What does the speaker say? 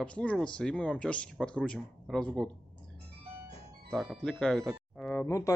Обслуживаться, и мы вам чашечки подкрутим раз в год. Так, отвлекают. Ну,